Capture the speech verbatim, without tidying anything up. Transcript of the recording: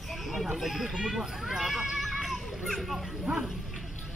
Sampai juga kamu dua.